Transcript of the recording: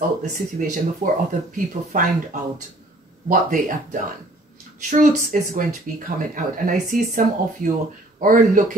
Out the situation before other people find out what they have done. Truths is going to be coming out, and I see some of you are looking.